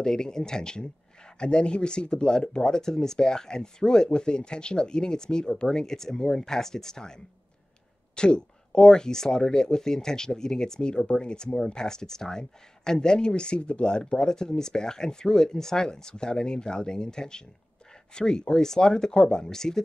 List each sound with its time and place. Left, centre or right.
0.0 s speech: centre
8.2 s speech: left